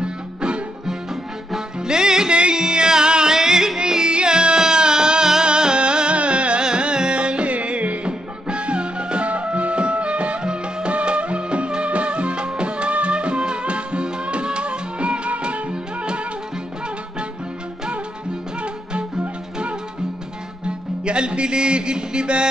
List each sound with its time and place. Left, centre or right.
0.0 s music: right
1.8 s music: right
4.1 s music: right
8.0 s music: right
15.7 s music: right
20.6 s music: right